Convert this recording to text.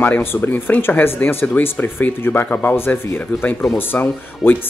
Maranhão Sobrinho, em frente à residência do ex-prefeito de Bacabal, Zé Vieira, viu? Tá em promoção, R$